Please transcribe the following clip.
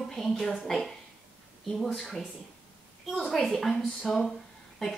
Painkillers. Like, it was crazy. It was crazy. I'm so like